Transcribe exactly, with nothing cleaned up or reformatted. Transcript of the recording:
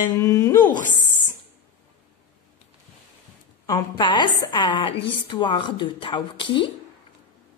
Un ours. On passe à l'histoire de Taouki.